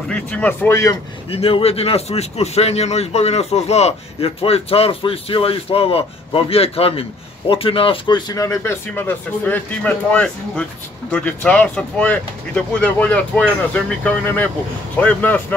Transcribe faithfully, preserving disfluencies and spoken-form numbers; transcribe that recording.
Dužnicima svojim i ne uvedi nas u iskušenje, no izbavi nas od zla, jer Tvoje carstvo i sila i slava va vijek. Amin. Oče naš koji si na nebesima, da se sveti ime Tvoje, dođe carstvo Tvoje i da bude volja Tvoja na zemlji kao i na nebu. Hleb naš.